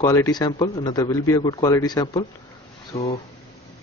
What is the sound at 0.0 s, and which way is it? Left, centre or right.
Speech, centre.